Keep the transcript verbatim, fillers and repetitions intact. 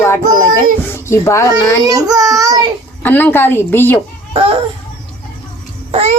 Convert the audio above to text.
వాటర్లో అయితే ఈ బాగా నాని, అన్నం కాదు, ఈ బియ్యం.